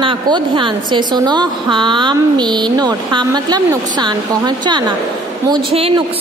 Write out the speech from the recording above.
को ध्यान से सुनो। Harm me not, harm मतलब नुकसान पहुंचाना, मुझे नुकसान।